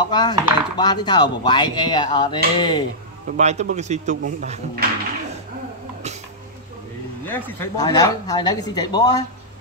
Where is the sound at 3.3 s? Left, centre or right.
Right.